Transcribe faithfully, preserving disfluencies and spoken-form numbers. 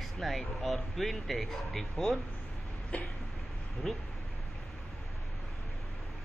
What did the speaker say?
Knight or queen takes d four, rook.